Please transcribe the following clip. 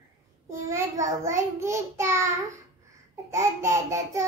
Shrimad Bhagavad Gita.